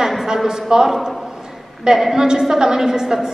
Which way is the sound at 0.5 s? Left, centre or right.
Centre.